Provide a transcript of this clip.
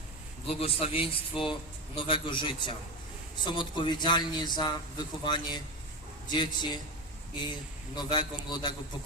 Błogosławieństwo nowego życia. Są odpowiedzialni za wychowanie dzieci i nowego, młodego pokolenia.